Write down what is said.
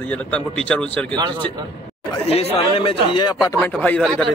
ये लगता है हमको टीचर उचर के ये सामने में ये अपार्टमेंट भाई, इधर इधर।